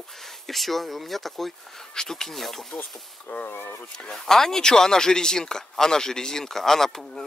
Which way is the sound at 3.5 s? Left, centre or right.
Left.